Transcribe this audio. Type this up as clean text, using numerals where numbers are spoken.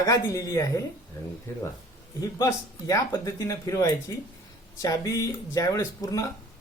जागा दिलेली आहे. आणि फिरवा. ही बस या पद्धतीनं फिरवायची. चाबी ज्यावेळेस पूर्ण.